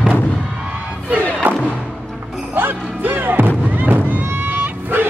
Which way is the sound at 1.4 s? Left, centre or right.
Right.